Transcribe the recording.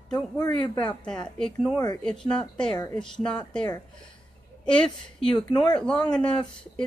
Don't worry about that. Ignore it. It's not there. It's not there. If you ignore it long enough,